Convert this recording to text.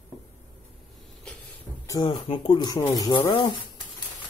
Так, ну коль уж у нас жара.